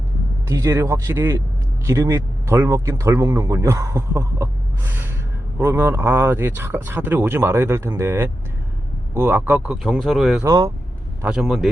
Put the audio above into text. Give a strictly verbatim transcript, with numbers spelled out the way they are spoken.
디젤이 확실히 기름이 덜 먹긴 덜 먹는군요. 그러면 아, 이제 차, 차들이 오지 말아야 될 텐데. 그 아까 그 경사로에서 다시 한번.